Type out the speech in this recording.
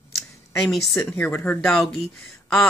Amy's sitting here with her doggy.